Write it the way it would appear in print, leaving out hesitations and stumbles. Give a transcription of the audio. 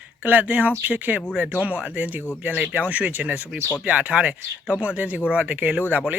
ကလပ်အသင်းဟောင်းဖြစ်ခဲ့ဖူးတဲ့ဒေါ့မွန်အသင်းဆီကိုပြန်လည်ပြောင်းရွှေ့ချင်တယ်ဆိုပြီးဖော်ပြထားတယ်။ဒေါ့မွန်အသင်းဆီကိုတော့တကယ်လို့သာပေါ့လေ။